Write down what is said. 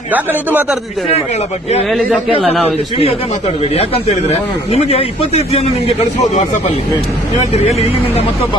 ದಾಖಲೆ ಇದ್ದು ಮಾತಾಡ್ತಿದ್ದೇವೆ. ವಿಷಯಗಳ ಬಗ್ಗೆ ನೀವು ಹೇಳಿದ್ದಕ್ಕೆಲ್ಲ ನಾವು ಇಷ್ಟು ತಿಳಿಯದೆ ಮಾತಾಡಬೇಡಿ. ಯಾಕಂತ ಹೇಳಿದ್ರೆ ನಿಮಗೆ 25 ಜನ ನಿಮ್ಗೆ ಕಳಿಸಬಹುದು ವಾಟ್ಸ್ಆಪ್ ಅಲ್ಲಿ. ನೀವು ಹೇಳ್ತೀರಿ ಎಲ್ಲಿ ಇಲ್ಲಿಂದ ಮತ್ತೊಬ್ಬ.